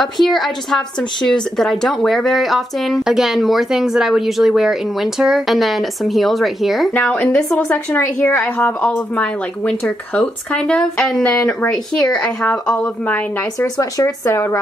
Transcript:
Up here, I just have some shoes that I don't wear very often. Again, more things that I would usually wear in winter, and then some heels right here. Now in this little section right here, I have all of my like winter coats kind of. And then right here, I have all of my nicer sweatshirts that I would